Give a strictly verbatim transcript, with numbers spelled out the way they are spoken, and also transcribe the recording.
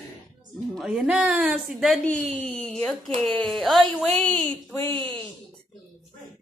Mm, ayan na, si Daddy. Okay. Ay, wait, wait.